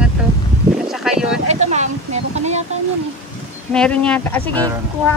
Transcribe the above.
Ito. At saka yun. Ito ma'am, meron ka na yata niyan eh. Meron yata. Ah, sige, Meron. Kuha.